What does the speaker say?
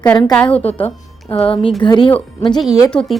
कारण काय होत होतं, मी घरी म्हणजे येत होती.